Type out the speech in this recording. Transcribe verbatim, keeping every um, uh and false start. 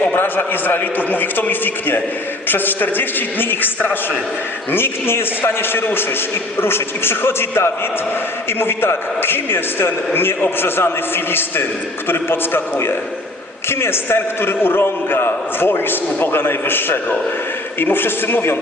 Obraża Izraelitów, mówi, kto mi fiknie. Przez czterdzieści dni ich straszy. Nikt nie jest w stanie się ruszyć. I, ruszyć. I przychodzi Dawid i mówi tak, kim jest ten nieobrzezany Filistyn, który podskakuje? Kim jest ten, który urąga wojsku Boga Najwyższego? I mu wszyscy mówią,